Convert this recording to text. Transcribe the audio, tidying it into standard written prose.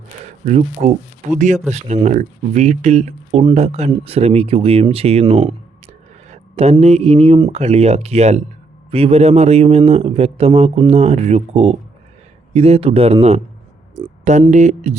രുക്കു പുതിയ പ്രശ്നങ്ങൾ വീട്ടിൽ ഉണ്ടാക്കാൻ ശ്രമിക്കുകയും ചെയ്യുന്നു. തന്നെ ഇനിയും കളിയാക്കിയാൽ വിവരമറിയുമെന്ന് വ്യക്തമാക്കുന്ന രുക്കു ഇതേ തുടർന്ന് തന്റെ.